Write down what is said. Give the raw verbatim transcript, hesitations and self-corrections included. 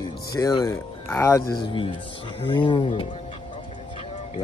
Chilling. I just be chilling.